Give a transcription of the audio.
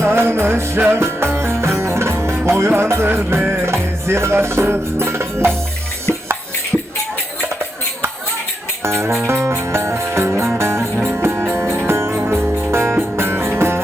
Almışım. Uyandır beni zil kaşık.